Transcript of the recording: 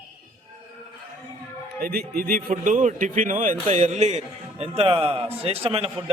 ఇది food tiffin ఎంత early, ఎంత శ్రేష్టమైన ఫుడ్.